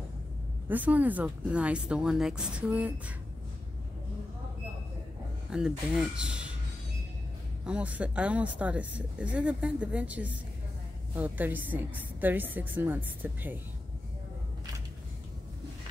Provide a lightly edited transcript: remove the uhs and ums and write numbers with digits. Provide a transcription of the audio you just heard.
This one is nice, the one next to it. On the bench. I almost thought it's, is it a bench? The bench is, oh, 36 months to pay.